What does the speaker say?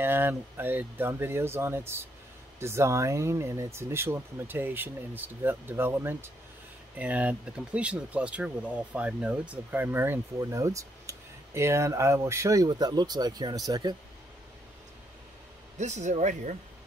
And I've done videos on its design and its initial implementation and its development and the completion of the cluster with all 5 nodes, the primary and 4 nodes. And I will show you what that looks like here in a second. This is it right here.